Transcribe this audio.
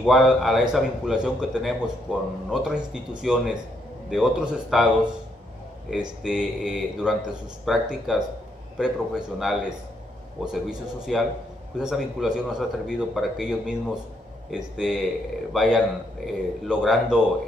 Igual a esa vinculación que tenemos con otras instituciones de otros estados, durante sus prácticas preprofesionales o servicio social, pues esa vinculación nos ha servido para que ellos mismos vayan logrando.